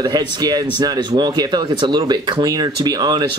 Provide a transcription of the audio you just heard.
The head scan's not as wonky. I feel like it's a little bit cleaner, to be honest.